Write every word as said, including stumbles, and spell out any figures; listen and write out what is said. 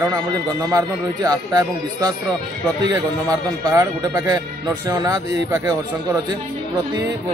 କାରଣ ଆମର ଯେନ୍ ଗନ୍ଧମାର୍ଦ୍ଦନ ରହିଛି, ଆସ୍ଥା ଏବଂ ବିଶ୍ୱାସର ପ୍ରତୀକ ଏ ଗନ୍ଧମାର୍ଦ୍ଦନ ପାହାଡ଼। ଗୋଟେ ପାଖେ ନରସିଂହନାଥ, ଏଇ ପାଖେ ହରିଶଙ୍କର ଅଛି। ପ୍ରତି।